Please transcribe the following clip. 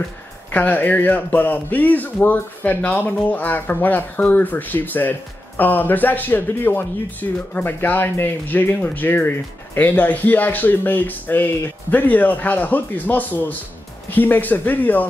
Kind of area. But these work phenomenal from what I've heard for sheepshead. There's actually a video on YouTube from a guy named Jigging with Jerry, and he actually makes a video of how to hook these mussels. He makes a video.